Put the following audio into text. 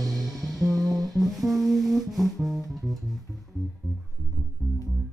(no speech)